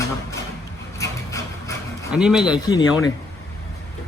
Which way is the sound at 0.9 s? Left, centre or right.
Centre.